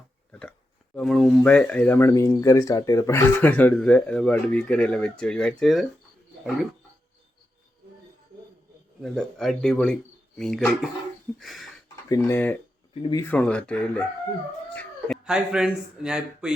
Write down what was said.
ടാറ്റ. നമ്മൾ മുമ്പേ നമ്മുടെ മീൻകറി സ്റ്റാർട്ട് ചെയ്തപ്പോഴാണ് എടുത്തത്. അതുപാട് മീൻകറി എല്ലാം വെച്ച് കഴിഞ്ഞു. വെച്ചത് നല്ല അടിപൊളി മീൻകറി. പിന്നെ ബീഫാണല്ലോ സെറ്റ് അല്ലേ. ഹായ് ഫ്രണ്ട്സ്, ഞാൻ ഇപ്പോൾ.